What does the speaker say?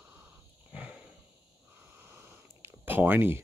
Piney.